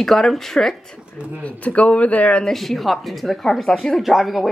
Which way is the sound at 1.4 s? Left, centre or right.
Left.